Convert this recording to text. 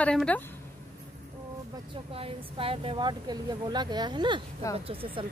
अरे मैडम, तो बच्चों का इंस्पायर्ड अवार्ड के लिए बोला गया है ना, तो बच्चों से।